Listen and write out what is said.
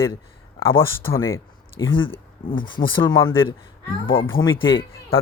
আবাসস্থানে, ইহুদি মুসলমানদের ভূমিতে।